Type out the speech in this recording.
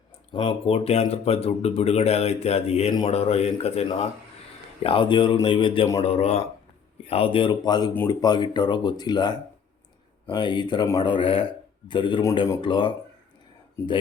ಕೋಟ್ಯಾಂತರ ರೂಪಾಯಿ ದುಡ್ಡು ಬಿಡುಗಡೆ ಆಗೈತೆ. ಅದು ಏನು ಮಾಡೋರೋ ಏನು ಕತೆನೋ, ಯಾವ ದೇವ್ರಿಗೆ ನೈವೇದ್ಯ ಮಾಡೋರೋ, ಯಾವ ದೇವ್ರ ಪಾದಕ್ಕೆ ಮುಡುಪಾಗಿಟ್ಟವರೋ ಗೊತ್ತಿಲ್ಲ. ಈ ಥರ ಮಾಡೋರೆ ದರಿದ್ರ ಮುಂಡೆ ಮಕ್ಕಳು.